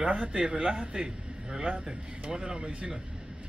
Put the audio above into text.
Relájate, relájate, relájate. Tómate la medicina.